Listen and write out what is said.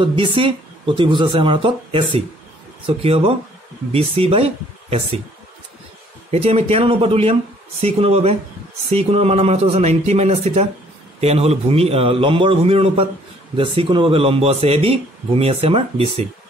BC, অতিভুজ আছে আমাৰ হাতত AC। চ' কি হ'ব? BC by AC। এতিয়া আমি টেন অনুপাত উলিয়াম চি কোণৰ বাবে। চি কোণৰ মান আমাৰ হাতত আছে 90 মাইনাছ থিটা। টেন হ'ল ভূমি, লম্ব আৰু ভূমিৰ অনুপাত। যে চি কোণৰ বাবে লম্ব আছে AB, ভূমি আছে আমাৰ BC।